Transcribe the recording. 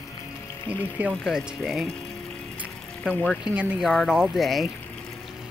Made me feel good today. Been working in the yard all day.